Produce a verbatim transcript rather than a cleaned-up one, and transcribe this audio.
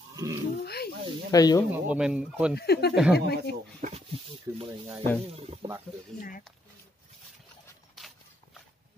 ใครอยู่บ่แม่นคน คือบ่ได้ง่ายหนักเลย หนัก